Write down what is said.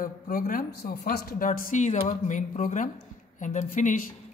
Program. So first.c is our main program, and then finish.